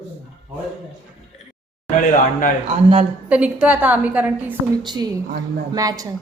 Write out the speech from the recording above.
तर निघतोय आता आम्ही, कारण की सुमितची मॅच आहे.